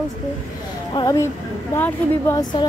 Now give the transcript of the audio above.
और अभी बाहर से भी बहुत सारा।